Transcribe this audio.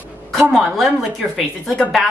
Come on, let him lick your face. It's like a bath.